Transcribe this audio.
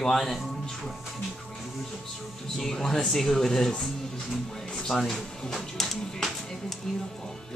Rewind it. You want to see who it is. It's funny. It was beautiful.